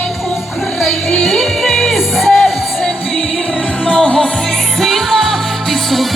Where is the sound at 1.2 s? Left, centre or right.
Centre.